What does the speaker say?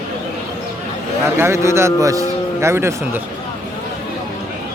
আর গাভী দুই দাঁত বয়স, গাভীটা সুন্দর।